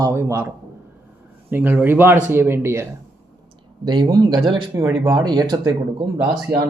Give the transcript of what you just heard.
மாறும். நீங்கள் வழிபாடு செய்ய வேண்டிய தெய்வம் கஜலட்சுமி வழிபாடு ஏற்றத்தை கொடுக்கும். ராசியான.